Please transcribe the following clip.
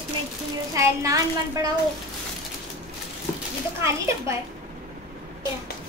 इसमें शायद नान वान पड़ा हो। ये तो खाली डब्बा है।